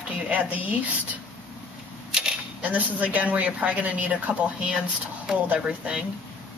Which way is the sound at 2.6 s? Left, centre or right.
Right.